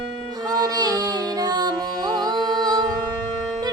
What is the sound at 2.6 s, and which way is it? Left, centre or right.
Music, right.